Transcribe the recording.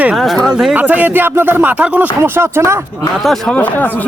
হ্যাঁ, সকাল থেকেই। আচ্ছা, এতে আপনাদের মাথার কোনো সমস্যা হচ্ছে না? মাথার সমস্যা।